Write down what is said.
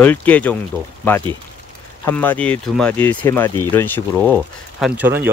10개 정도 마디, 한 마디, 두 마디, 세 마디 이런 식으로 한 저는.